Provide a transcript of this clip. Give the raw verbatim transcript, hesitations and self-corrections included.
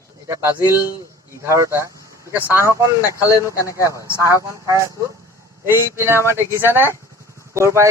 এতিয়া বাজিল এঘাৰটা। গতিকে চাহ অকণ নেখালেনো কেনেকৈ হয়? চাহ অকণ খাই আছোঁ। এইপিনে আমাৰ দেখিছেনে ক'ৰ পৰা।